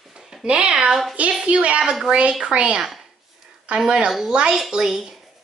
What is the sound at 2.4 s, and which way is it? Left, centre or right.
A woman's voice, right.